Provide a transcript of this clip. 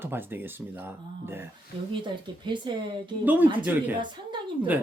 토파즈 되겠습니다. 아, 네. 여기다 이렇게 배색이 너무 이쁘죠, 이렇게? 맞추기가 상당히 힘들어요. 네.